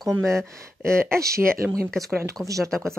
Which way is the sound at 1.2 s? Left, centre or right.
Right.